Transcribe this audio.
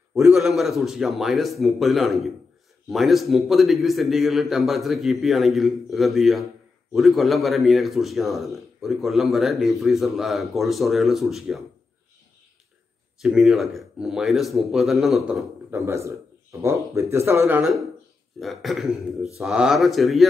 ഒരു കൊല്ലം വരെ സൂക്ഷിക്കാം. -30-ലാണെങ്കിൽ, -30 ഡിഗ്രി സെൻറ്റിഗ്രേഡിൽ ടെമ്പറേച്ചർ കീപ്പ് ചെയ്യുകയാണെങ്കിൽ എന്ത് ചെയ്യുക, ഒരു കൊല്ലം വരെ മീനൊക്കെ സൂക്ഷിക്കാന്ന് പറയുന്നത്. ഒരു കൊല്ലം വരെ deep freezer, called സ്റ്റോറേജിൽ സൂക്ഷിക്കാം ചെമ്മീനുകളൊക്കെ. -30 തന്നെ നിർത്തണം ടെമ്പറേച്ചർ. അപ്പോൾ വ്യത്യസ്ത അളവിലാണ്. സാധാരണ ചെറിയ